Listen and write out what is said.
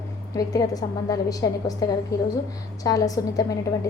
వ్యక్తిగత సంబంధాల విషయానికి వస్తే కనుక ఈరోజు చాలా సున్నితమైనటువంటి.